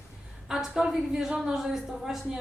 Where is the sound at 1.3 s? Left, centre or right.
Centre.